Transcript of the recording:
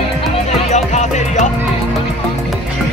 细腻哦，跤细腻哦。